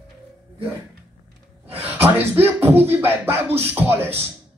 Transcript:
Yeah. And it's being proven by Bible scholars.